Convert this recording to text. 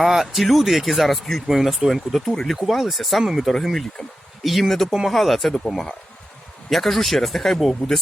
А ті люди, які зараз п'ють мою настоянку датури, лікувалися самими дорогими ліками. І їм не допомагало, а це допомагає. Я кажу ще раз, нехай Бог буде.